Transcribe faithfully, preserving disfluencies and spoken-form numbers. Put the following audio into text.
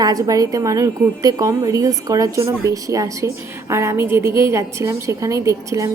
রাজবাড়িতে মানুষ ঘুরতে কম, রিলস করার জন্য বেশি আসে। আর আমি যেদিকেই যাচ্ছিলাম সেখানেই দেখছিলাম।